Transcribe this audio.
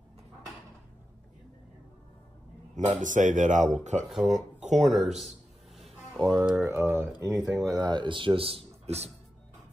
Not to say that I will cut corners or anything like that. It's just, it's